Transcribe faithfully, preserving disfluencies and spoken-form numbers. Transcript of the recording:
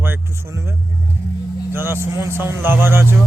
সবাই একটু শুনবে। যারা সুমন সাউন্ড লাভার আছো।